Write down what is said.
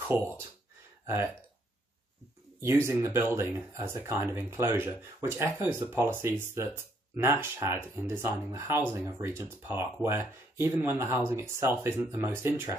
court, using the building as a kind of enclosure, which echoes the policies that Nash had in designing the housing of Regent's Park, where even when the housing itself isn't the most interesting,